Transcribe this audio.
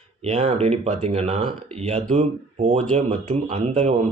ஏன் அப்படின்னு பார்த்தீங்கன்னா, யது, போஜ மற்றும் அந்தக.